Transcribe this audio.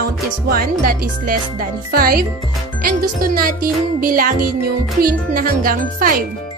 Count is 1, that is less than 5. And gusto natin bilangin yung print na hanggang 5.